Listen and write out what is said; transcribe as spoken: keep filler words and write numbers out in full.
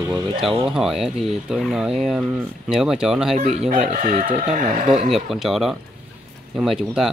Của cái cháu hỏi ấy, thì tôi nói nếu mà chó nó hay bị như vậy thì trước hết là tội nghiệp con chó đó, nhưng mà chúng ta.